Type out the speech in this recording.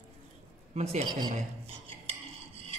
มันแซ่บจั่งใด